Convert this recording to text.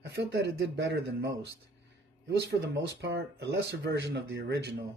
I felt that it did better than most. It was for the most part a lesser version of the original,